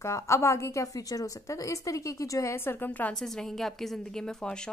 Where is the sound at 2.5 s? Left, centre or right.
Left.